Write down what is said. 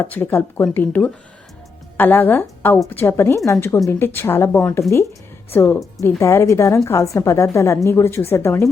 పచ్చడి కలుపుకొని తింటూ అలాగా ఆ ఉప్పు చేపని నంచుకొని తింటే చాలా బాగుంటుంది. సో దీని తయారీ విధానం, కావాల్సిన పదార్థాలు అన్నీ కూడా చూసేద్దామండి.